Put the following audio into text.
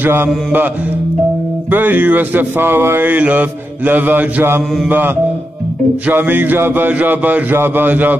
Jamba. Birdie Rastafari love, lover Jamba. Jamming Jabba Jabba Jabba Jabba.